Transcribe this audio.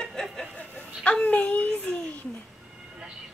Amazing.